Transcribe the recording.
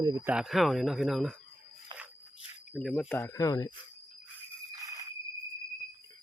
จะไปตากข้าวเนี่ยเนาะพี่น้องเนาะ มันจะมาตากข้าวเนี่ย